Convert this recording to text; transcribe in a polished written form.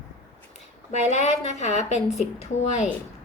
ใบแรกนะคะเป็น 10 ถ้วย